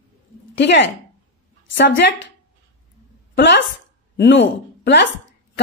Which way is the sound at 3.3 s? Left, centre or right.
Left.